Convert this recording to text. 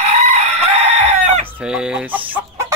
Este es.